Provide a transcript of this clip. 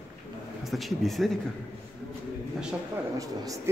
Asta ce e, biserică? Așa pare, nu știu.